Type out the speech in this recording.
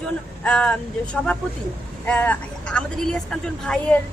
সভাপতি আমাদের ইলিয়াস কাঞ্চন ভাইয়ের।